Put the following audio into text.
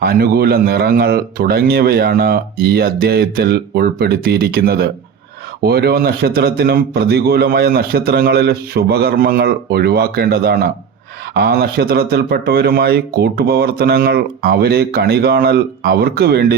അനുകൂല നിറങ്ങൾ തുടങ്ങിയവയാണ് ഈ അധ്യായത്തിൽ ഉൾപ്പെടുത്തിയിരിക്കുന്നത്. ഓരോ നക്ഷത്രത്തിനും പ്രതികൂലമായ നക്ഷത്രങ്ങളിൽ ശുഭകർമ്മങ്ങൾ ഒഴിവാക്കേണ്ടതാണ്. ആ നക്ഷത്രത്തിൽപ്പെട്ടവരുമായി കൂട്ടുപ്രവർത്തനങ്ങൾ, അവരെ കണി കാണൽ, അവർക്ക് വേണ്ടി